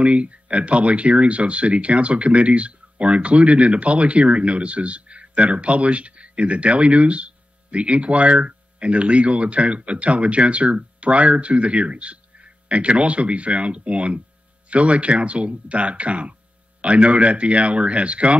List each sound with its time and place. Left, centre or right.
0.0 s speech: right